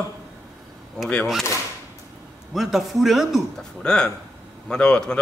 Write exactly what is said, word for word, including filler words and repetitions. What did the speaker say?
Vamos ver, vamos ver. Mano, tá furando. Tá furando? Manda outro, manda.